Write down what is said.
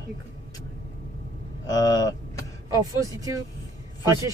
Oh, FouseyTube.